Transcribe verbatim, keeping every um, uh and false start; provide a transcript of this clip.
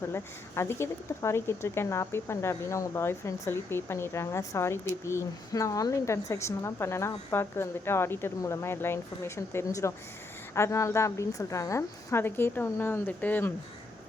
சொல்ல, அதுக்கு எதுக்கு சாரி கேட்டிருக்கேன், நான் பே பண்ணுறேன் அப்படின்னு அவங்க பாய் ஃப்ரெண்ட் சொல்லி பே பண்ணிடுறாங்க. சாரி பேபி, நான் ஆன்லைன் ட்ரான்சாக்ஷன்லாம் பண்ணேன்னா அப்பாவுக்கு வந்துட்டு ஆடிட்டர் மூலமாக எல்லா இன்ஃபர்மேஷன் தெரிஞ்சிடும், அதனால தான் அப்படின்னு சொல்கிறாங்க. அதை கேட்டோன்னே வந்துட்டு.